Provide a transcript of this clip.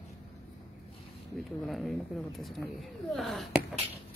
ভিডিওগুলো আমি করে করতেছি নাকি?